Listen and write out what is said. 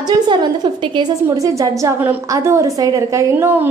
Arjun sir வந்து 50 cases முடிச்சு judge ஆகணும், அது ஒரு சைடு இருக்கு. இன்னும்